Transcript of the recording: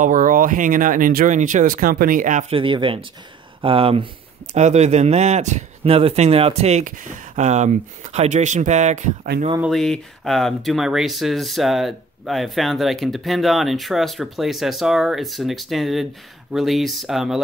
We're all hanging out and enjoying each other's company after the event. Other than that, another thing that I'll take, hydration pack. I normally do my races. I have found that I can depend on and trust Replace SR. It's an extended release.